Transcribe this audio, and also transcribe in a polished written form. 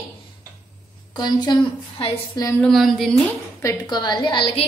కొంచెం హై ఫ్లేమ్లో మనం దీన్ని పెట్టుకోవాలి. అలాగే.